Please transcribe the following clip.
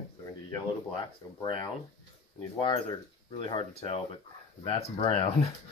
So we're going to do yellow to black, so brown. And these wires are really hard to tell, but that's brown.